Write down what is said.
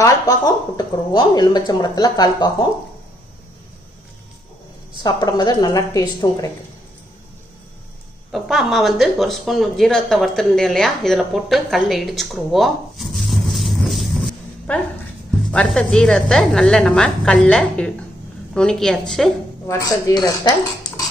கால் பாகம் விட்டுக்குருவோம். எலுமிச்சம்பழத்தில் கால் பாகம் சாப்பிடும்போது நல்லா டேஸ்ட்டும் கிடைக்கும். இப்போ அம்மா வந்து ஒரு ஸ்பூன் ஜீரகத்தை வறுத்துருந்தேன் இல்லையா, இதில் போட்டு கல்லை இடிச்சுக்கிடுவோம். இப்போ வறுத்த ஜீரகத்தை நல்லா நம்ம கல்லை நுணுக்கியாச்சு. வறுத்த ஜீரகத்தை